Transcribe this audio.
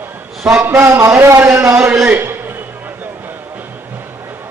ஸ்வப்னா மகராஜன் அவர்களே.